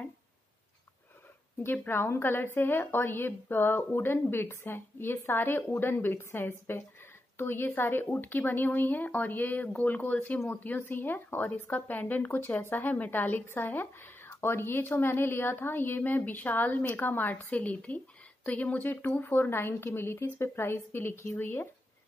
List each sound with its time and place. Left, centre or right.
1.6 s a woman's voice: left